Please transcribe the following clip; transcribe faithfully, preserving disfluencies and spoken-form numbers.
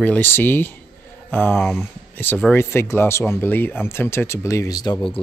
Really see. Um, it's a very thick glass, so I'm believe I'm tempted to believe it's double glass.